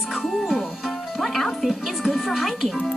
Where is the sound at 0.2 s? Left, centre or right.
Centre.